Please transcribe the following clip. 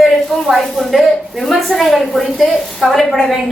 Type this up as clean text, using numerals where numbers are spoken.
பேருக்கும் வாய்ப்புண்டு. விமர்சனங்கள் குறித்து கவலைப்பட வேண்டாம்.